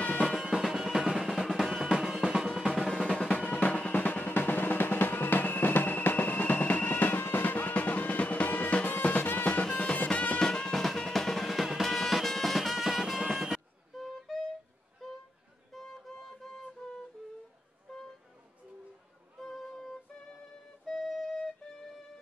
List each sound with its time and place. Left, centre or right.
0.2 s music: centre
1.9 s music: centre
2.5 s drum: centre
3.3 s music: left
9.4 s music: centre
10.4 s music: centre
15.7 s music: centre
19.4 s music: centre
20.8 s flute: centre